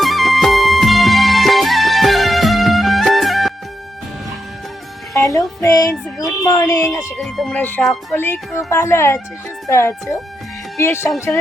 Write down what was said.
Hello friends, good morning. আশা করি তোমরা সকলেই খুব ভালো আছো, সুস্থ আছো। বিয়ের সংসারের।